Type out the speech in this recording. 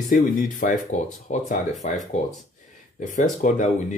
Say we need 5 chords. What are the 5 chords? The first chord that we need